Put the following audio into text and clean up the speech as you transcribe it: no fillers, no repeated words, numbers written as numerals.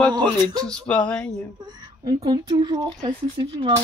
Crois qu'on est tous pareils. On compte toujours parce que c'est plus marrant.